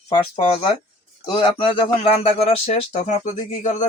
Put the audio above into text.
Parts পাওয়া যায়। তো আপনারা যখন রান্না করা শেষ তখন আপনাদের কি করা?